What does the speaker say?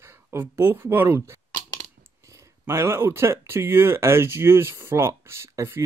of both worlds. My little tip to you is use flux. If you